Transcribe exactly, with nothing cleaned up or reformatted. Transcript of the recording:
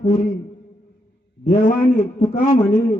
पुरी देवाने तुका म्हणे.